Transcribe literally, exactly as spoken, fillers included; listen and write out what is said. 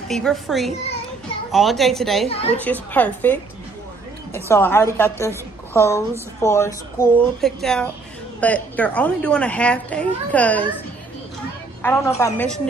Fever free all day today, which is perfect. And so I already got this clothes for school picked out, but they're only doing a half day because I don't know if I mentioned